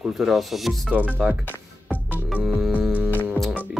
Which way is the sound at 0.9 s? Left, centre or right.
Right.